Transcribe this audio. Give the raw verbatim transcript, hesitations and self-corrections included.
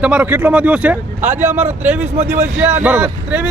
તમારો કેટલોમો દિવસ છે? આજે અમારો ત્રેવીસમો દિવસ છે અને બરોબર. ત્રેવીસ.